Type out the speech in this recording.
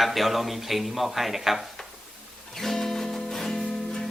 เดี๋ยวเรามีเพลงนี้มอบให้นะครับ